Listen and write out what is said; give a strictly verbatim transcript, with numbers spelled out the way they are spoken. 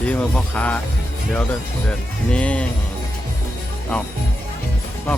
ฝีมือพ่อค้า เดี๋ยวเดี๋ยวเดี๋ยวนี่ เอา รอบ